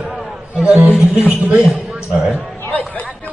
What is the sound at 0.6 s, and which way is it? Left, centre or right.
A man's voice, right.